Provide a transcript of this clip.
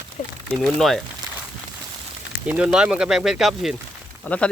หินนุนน้อย หินนุนน้อยเมืองกำแพงเพชรครับหิน แล้วท่าน